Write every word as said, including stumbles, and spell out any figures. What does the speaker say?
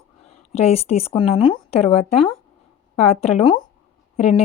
Rice తీసుకున్నాను. తర్వాత పాత్రలో రెండు.